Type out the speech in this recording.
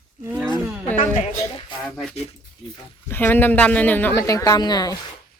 ยัง เออ ตำแหลกเลยเด้อ ไปติดอีกครับ ให้มันดำๆหน่อยหนึ่งเนาะมันจังตามง่าย